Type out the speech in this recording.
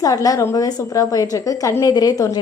ஸ்லாட்ல ரொம்பவே சூப்பராக போயிட்டு இருக்கு கண்ணெதிரே தோன்றி.